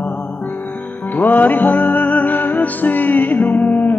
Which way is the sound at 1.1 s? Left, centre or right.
Left.